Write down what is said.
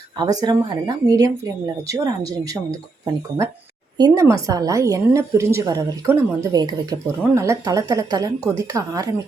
அவசரமாக இருந்தால் மீடியம் ஃப்ளேமில் வச்சு ஒரு 5 நிமிஷம் வந்து குக் பண்ணிக்கோங்க. இந்த மசாலா எண்ணெய் பிரிஞ்சு வர வரைக்கும் நம்ம வந்து வேக வைக்க போகிறோம். நல்லா தள தள தளன்னு கொதிக்க ஆரம்பிக்கும்.